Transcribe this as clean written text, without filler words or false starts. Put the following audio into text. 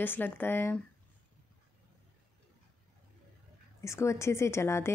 Test लगता है। इसको अच्छे से चलाते।